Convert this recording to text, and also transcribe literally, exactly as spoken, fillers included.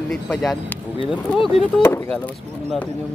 Late pa dyan. Okay na to, okay na to. Teka, labas muna natin yung